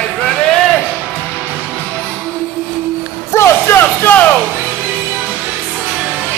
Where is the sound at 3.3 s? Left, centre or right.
Left.